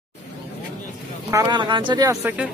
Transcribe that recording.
Qarg'ani qancha deyapsiz aka?